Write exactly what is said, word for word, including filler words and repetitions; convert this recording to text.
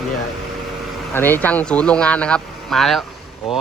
เนี่ย อันนี้ช่างศูนย์โรงงานนะครับ มาแล้ว โอ้